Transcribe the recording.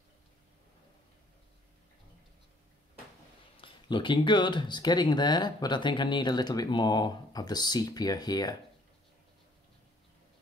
Looking good, it's getting there, but I think I need a little bit more of the sepia here.